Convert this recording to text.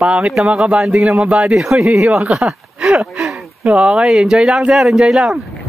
Pangit naman ka-banding naman buddy mo, iniiwan ka. Okay, enjoy lang sir, enjoy lang.